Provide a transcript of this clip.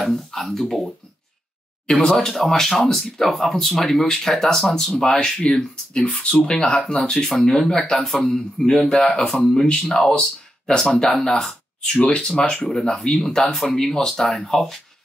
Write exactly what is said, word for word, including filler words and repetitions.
Angeboten. Ihr solltet auch mal schauen, es gibt auch ab und zu mal die Möglichkeit, dass man zum Beispiel den Zubringer hatten natürlich von Nürnberg, dann von Nürnberg, äh, von München aus, dass man dann nach Zürich zum Beispiel oder nach Wien und dann von Wien aus dahin hoppt.